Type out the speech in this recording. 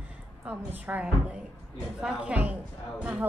I'm gonna try, but if I can't, I hope.